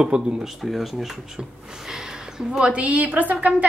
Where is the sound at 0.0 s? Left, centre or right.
Centre.